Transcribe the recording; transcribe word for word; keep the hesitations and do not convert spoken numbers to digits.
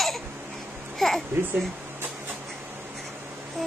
Listen.